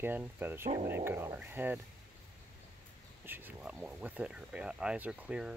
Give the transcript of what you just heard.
Again, feathers are coming in good on her head. She's a lot more with it. Her eyes are clearer.